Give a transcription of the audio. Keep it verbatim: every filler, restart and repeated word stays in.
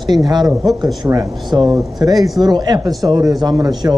How to hook a shrimp. So today's little episode is I'm gonna show